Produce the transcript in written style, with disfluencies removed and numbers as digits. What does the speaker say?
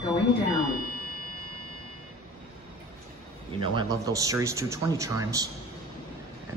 Going down. You know I love those Series 220 chimes. And